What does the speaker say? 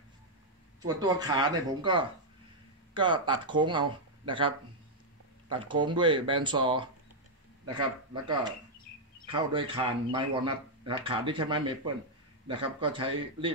ส่วนตัวขาเนี่ยผมก็ตัดโค้งเอานะครับ ตัดโค้งด้วย bandsaw นะครับ แล้วก็ เข้าด้วยคานไม้วอลนัทนะครับขาที่ใช้ไม้เมเปิลนะครับ ก็ใช้รีด